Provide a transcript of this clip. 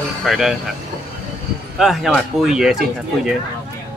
係咧，啊，飲埋杯嘢先，杯嘢。